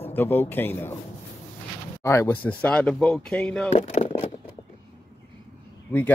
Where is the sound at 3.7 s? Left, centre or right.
Left.